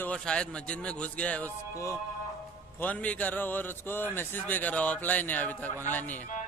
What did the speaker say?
वो शायद मस्जिद में घुस गया है, उसको फ़ोन भी कर रहा हूँ और उसको मैसेज भी कर रहा हूँ, ऑफलाइन है अभी तक, ऑनलाइन नहीं है।